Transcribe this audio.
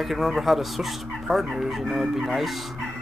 I can remember how to switch partners, you know, it'd be nice.